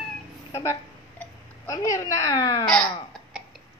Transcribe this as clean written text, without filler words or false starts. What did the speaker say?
Come back. Come here now.